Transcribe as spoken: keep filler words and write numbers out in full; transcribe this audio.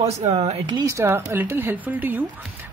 Was uh, at least uh, a little helpful to you.